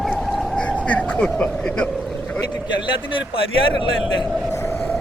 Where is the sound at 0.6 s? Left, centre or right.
Left.